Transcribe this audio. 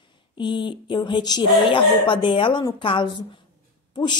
E eu retirei a roupa dela, no caso, puxei.